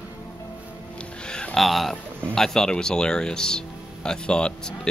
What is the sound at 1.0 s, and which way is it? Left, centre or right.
Music, centre.